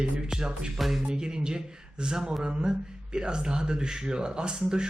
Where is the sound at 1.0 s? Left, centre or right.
Right.